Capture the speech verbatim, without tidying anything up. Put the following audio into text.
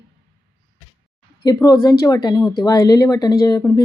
हे फ्रोझनचे वाटाणे होते. वाळलेले वाटाणे ज्यावेळी आपण.